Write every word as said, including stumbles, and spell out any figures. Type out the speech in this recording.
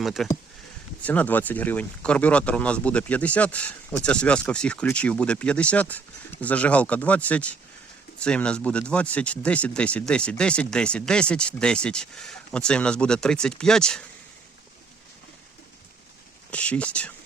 Ціна двадцять гривень. Карбюратор у нас буде п'ятдесят. Оця зв'язка всіх ключів буде п'ятдесят. Зажигалка двадцять. Цей у нас буде двадцять, десять, десять, десять, десять, десять, десять, десять. Оцей у нас буде тридцять п'ять. шість.